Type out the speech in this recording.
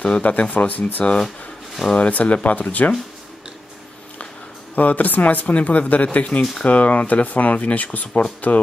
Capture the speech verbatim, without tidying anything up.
date în folosință rețelele patru G. Trebuie să mai spun din punct de vedere tehnic că telefonul vine și cu suport.